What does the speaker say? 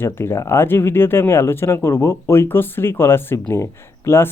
ছাত্রীরা, আজ এই ভিডিওতে আমি আলোচনা করব ঐক্যশ্রী স্কলারশিপ নিয়ে। ক্লাস